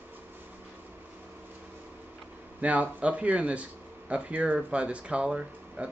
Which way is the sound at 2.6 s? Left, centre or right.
Centre.